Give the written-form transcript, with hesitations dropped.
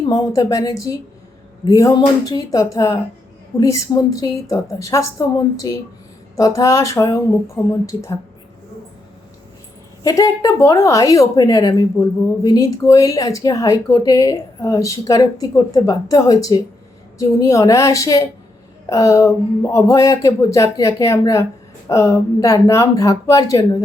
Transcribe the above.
মমতা ব্যানার্জি গৃহমন্ত্রী তথা পুলিশ মন্ত্রী তথা স্বাস্থ্যমন্ত্রী তথা স্বয়ং মুখ্যমন্ত্রী থাকবেন। এটা একটা বড় আই ওপেনার আমি বলবো। বিনীত গোয়েল আজকে হাইকোর্টে স্বীকারোক্তি করতে বাধ্য হয়েছে যে উনি অনায়াসে অভয়াকে, যাকে আমরা তার নাম ঢাকবার জন্য।